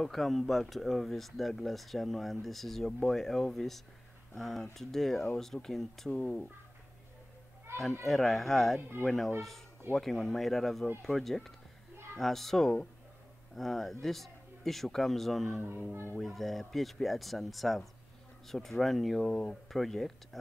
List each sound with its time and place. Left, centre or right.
0.0 s speech: centre
6.1 s speech: centre
8.0 s speech: centre